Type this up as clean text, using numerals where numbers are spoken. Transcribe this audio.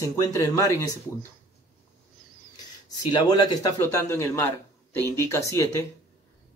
Se encuentra el mar en ese punto. Si la bola que está flotando en el mar te indica 7,